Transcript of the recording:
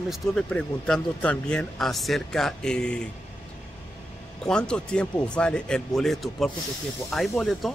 Me estuve preguntando también acerca cuánto tiempo vale el boleto, por cuánto tiempo. Hay boleto.